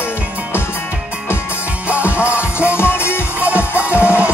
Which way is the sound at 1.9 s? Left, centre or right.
Right.